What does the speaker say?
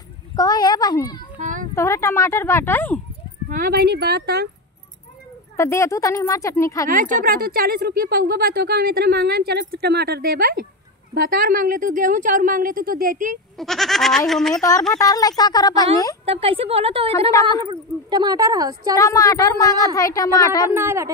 कहो ए बहिनी। हाँ। तोहरे टमाटर बाटे? हाँ बहिनी, बा त। तो दे तू तनी, हमार चटनी खाए के मन चुप रह तू, 40 रुपये पौवा बा, तोका हम इतना महंगा में चले टमाटर देबै? भतार मांग ले तू, गेहूं चाउर मांग ले तू तो देती। आई हो, मैं तोहर भतार लाइक का करब बहिनी? तब कैसे बोला तो इतना महंगा टमाटर है, 40 टमाटर मांगत है, टमाटर। ना बाटे।